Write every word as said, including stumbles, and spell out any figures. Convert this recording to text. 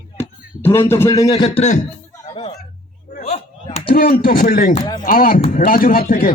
দুরন্ত ফিল্ডিং এর ক্ষেত্রে, দুরন্ত ফিল্ডিং আবার রাজুর হাত থেকে।